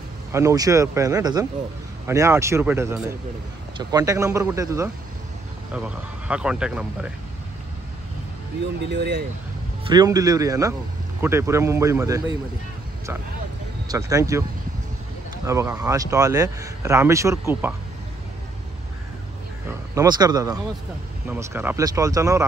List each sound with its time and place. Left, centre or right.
0.3 s speech: centre
8.8 s speech: right
9.8 s speech: centre
13.8 s speech: centre
15.4 s speech: centre
19.9 s speech: centre